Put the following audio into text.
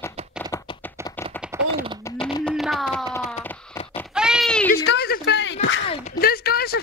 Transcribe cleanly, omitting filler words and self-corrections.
Oh, nah. Hey! This guy's a fake! This guy's a